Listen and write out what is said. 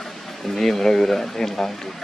Ini mara yura then lang du.